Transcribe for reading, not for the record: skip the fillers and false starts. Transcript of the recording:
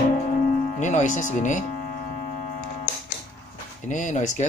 Ini noise-nya segini. Ini noise gate.